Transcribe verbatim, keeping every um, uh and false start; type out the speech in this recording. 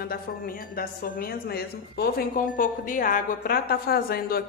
Da forminha, das forminhas mesmo. Vou vir com um pouco de água pra tá fazendo aqui.